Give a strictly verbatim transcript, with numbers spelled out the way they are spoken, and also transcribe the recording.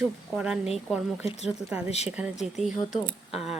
করার নেই, কর্মক্ষেত্র তো তাদের সেখানে যেতেই হতো। আর।